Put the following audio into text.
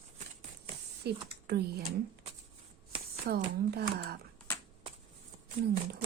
10เหรียญ2ดาบ1ถ้